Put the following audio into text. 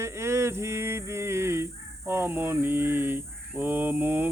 এৰিলি অমনি ও।